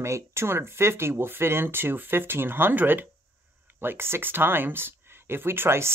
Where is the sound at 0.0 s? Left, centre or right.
Right.